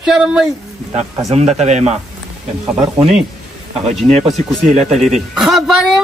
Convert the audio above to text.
شرموي. دا قسم درته وایم، خبر خو نه، هغه جینۍ پسې کوڅې له تللی دی. خبرې.